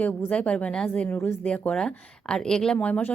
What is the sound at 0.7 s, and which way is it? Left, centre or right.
Speech, centre.